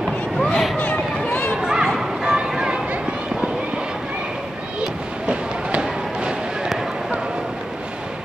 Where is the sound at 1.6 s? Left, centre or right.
Centre.